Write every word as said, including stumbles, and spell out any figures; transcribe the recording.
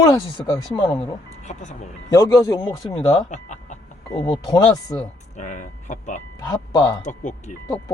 뭘 할 수 있을까, 십만 원으로? 핫바 사 먹어요. 여기 와서 욕 먹습니다. 그 뭐 도나스, 예, 핫바, 핫바, 떡볶이. 떡볶이.